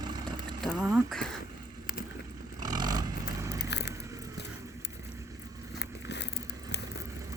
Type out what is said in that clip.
Так.